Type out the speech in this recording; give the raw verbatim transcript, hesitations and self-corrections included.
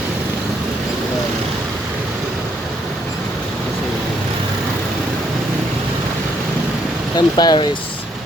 Ayan. Kasi in Paris.